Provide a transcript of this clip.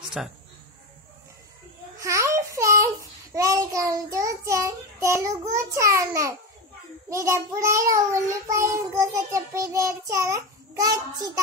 Start. Hi friends, welcome to Telugu channel. మీరు ఎప్పుడైనా ఉల్లిపాయ ఇంకొక చెప్పి నేర్చారా? ఖచ్చితంగా.